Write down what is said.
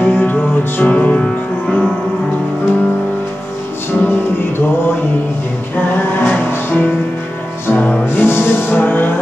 多愁苦，请你多一点开心，少一些烦。